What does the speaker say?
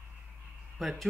Baju.